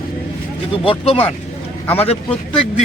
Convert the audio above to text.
কিন্তু বর্তমান আমাদের প্রত্যেক দিন।